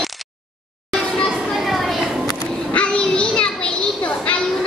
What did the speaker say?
Unos colores. Adivina, abuelito, hay